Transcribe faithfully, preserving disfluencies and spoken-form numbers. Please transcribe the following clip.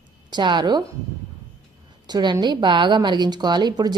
చారు. చూడండి, బాగా మరిగించుకోవాలి. ఇప్పుడు.